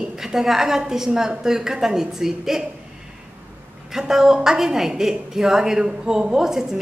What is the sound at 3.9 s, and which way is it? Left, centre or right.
A woman's voice, centre.